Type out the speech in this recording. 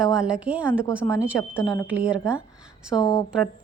వాళ్ళకి, అందుకోసమని చెప్తున్నాను క్లియర్గా. సో.